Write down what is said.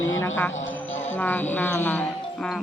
นี้นะคะ มากหน้าหลายมาก